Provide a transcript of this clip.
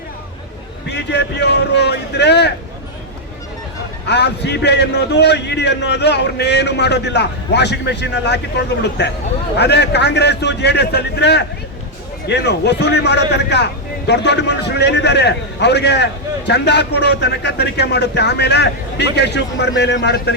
ಬಿಜೆಪಿಯವರು ಇದ್ರೆ ಆ ಸಿಬಿಐ ಅನ್ನೋದು, ಇಡಿ ಅನ್ನೋದು ಅವ್ರನ್ನೇನು ಮಾಡೋದಿಲ್ಲ, ವಾಷಿಂಗ್ ಮೆಷಿನ್ ಅಲ್ಲಿ ಹಾಕಿ ತೊಳೆದು ಬಿಡುತ್ತೆ. ಅದೇ ಕಾಂಗ್ರೆಸ್ ಜೆಡಿಎಸ್ ಅಲ್ಲಿ ಇದ್ರೆ ಏನು ವಸೂಲಿ ಮಾಡೋ ತನಕ, ದೊಡ್ಡ ದೊಡ್ಡ ಮನುಷ್ಯರು ಏನಿದ್ದಾರೆ ಅವ್ರಿಗೆ ಚಂದ ಕೊಡೋ ತನಕ ತನಿಖೆ ಮಾಡುತ್ತೆ. ಆಮೇಲೆ ಡಿಕೆ ಶಿವಕುಮಾರ್ ಮೇಲೆ ಮಾಡುತ್ತೆ.